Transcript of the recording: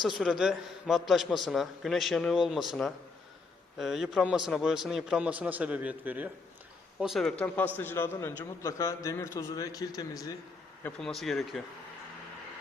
Kısa sürede matlaşmasına, güneş yanığı olmasına, yıpranmasına, boyasının yıpranmasına sebebiyet veriyor. O sebepten pastacılığa önce mutlaka demir tozu ve kil temizliği yapılması gerekiyor.